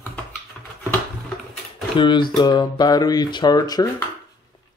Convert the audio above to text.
Here is the battery charger.